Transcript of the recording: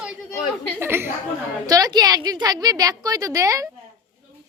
তোরা কি একদিন থাকবি? ব্যাগ কই তোদের?